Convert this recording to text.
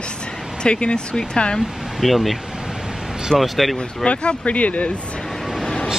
Taking his sweet time. You know me. Slow and steady wins the race. Look how pretty it is.